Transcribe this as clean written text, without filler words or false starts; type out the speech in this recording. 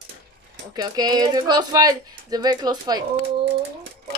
Okay, it's a close fight. It's a very close fight. Oh.